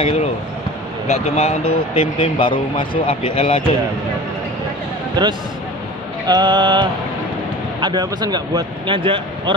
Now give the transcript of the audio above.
Gitu loh. Nggak cuma untuk tim-tim baru masuk ABL aja. Ya, gitu. Terus ada pesan nggak buat ngajak orang?